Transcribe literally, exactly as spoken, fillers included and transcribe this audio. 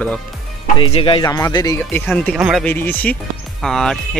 তো এই যে গাইজ, আমাদের এখান থেকে আমরা বেরিয়েছি আর।